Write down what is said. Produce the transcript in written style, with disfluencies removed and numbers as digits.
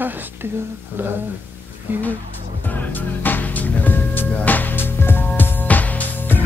I still love you. Never forgot.